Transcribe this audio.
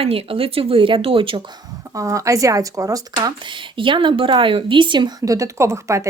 Лицьовий рядочок азіатського ростка я набираю 8 додаткових петель.